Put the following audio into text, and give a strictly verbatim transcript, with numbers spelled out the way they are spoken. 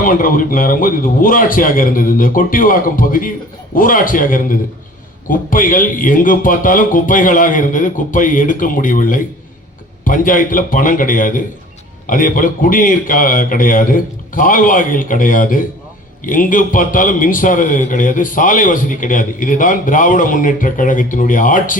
சட்டமன்ற உறுப்பினர் போது இது ஊராட்சியாக இருந்தது. இந்த கொட்டிவாக்கம் பகுதி ஊராட்சியாக இருந்தது. குப்பைகள் எங்கு பார்த்தாலும் குப்பைகளாக இருந்தது. குப்பை எடுக்க முடியவில்லை. பஞ்சாயத்தில் பணம் கிடையாது. அதே போல் குடிநீர் கா கிடையாது, கால்வாய்கள் கிடையாது, எங்கு பார்த்தாலும் மின்சாரம் கிடையாது, சாலை வசதி கிடையாது. இதுதான் திராவிட முன்னேற்ற கழகத்தினுடைய ஆட்சி.